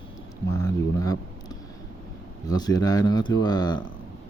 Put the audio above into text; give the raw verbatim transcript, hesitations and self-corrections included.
มาอยู่นะครับ ก็เสียดายนะครับที่ว่า